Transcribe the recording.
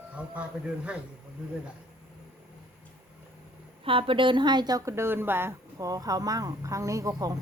เขาพาไปเดินให้อยู่บนเดินได้ พาไปเดินให้เจ้าก็เดินไปขอเขามั่ง ครั้งนี้ก็ของ